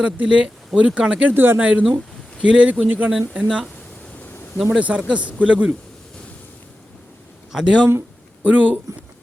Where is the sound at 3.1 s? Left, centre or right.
Centre.